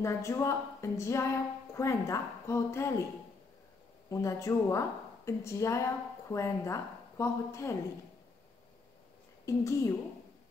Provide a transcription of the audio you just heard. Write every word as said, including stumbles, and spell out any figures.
Unajua njia ya kwenda kwa hoteli? Unajua njia ya kwenda kwa hoteli? Ndiyo.